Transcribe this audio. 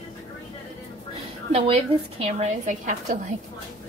The way this camera is, I have to like